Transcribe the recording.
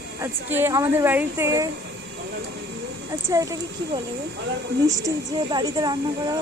আজকে আমাদের বাড়িতে, আচ্ছা এটাকে কি বলে গো? মিষ্টি যে বাড়িতে রান্না করা।